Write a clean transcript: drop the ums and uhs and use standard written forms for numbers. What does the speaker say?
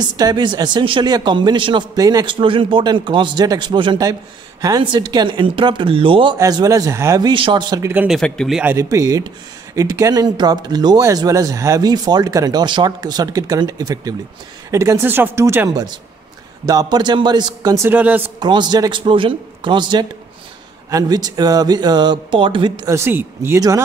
This type is essentially a combination of plain explosion port and crossjet explosion type. Hence, it can interrupt low as well as heavy short circuit current effectively. I repeat, it can interrupt low as well as heavy fault current or short circuit current effectively. It consists of two chambers. The upper chamber is considered as crossjet explosion, crossjet, and which pot with see ये जो है ना।